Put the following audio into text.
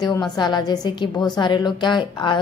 हो मसाला, जैसे कि बहुत सारे लोग क्या